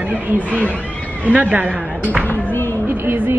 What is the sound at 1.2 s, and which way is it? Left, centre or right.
Speech, right.